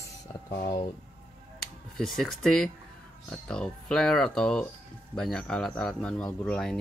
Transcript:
Atau V60 atau flare atau banyak alat-alat manual brew lainnya.